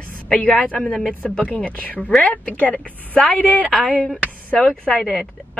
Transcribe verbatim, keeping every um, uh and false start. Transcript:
But you guys, I'm in the midst of booking a trip. Get excited. I'm so excited.